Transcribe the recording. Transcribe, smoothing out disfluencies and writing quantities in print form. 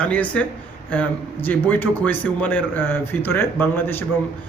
জানিয়েছে যে বৈঠক হয়েছে ওমানের ভিতরে বাংলাদেশ এবং